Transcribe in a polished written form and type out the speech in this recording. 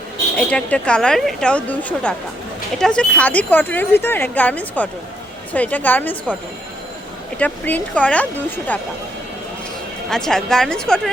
এটা একটা কালার, এটাও 200 টাকা। এটা হচ্ছে খাদি কটনের ভিতরে না garments cotton? Sorry, এটা গার্মেন্টস কটন। এটা প্রিন্ট করা, 200 টাকা। আচ্ছা, গার্মেন্টস কটনের।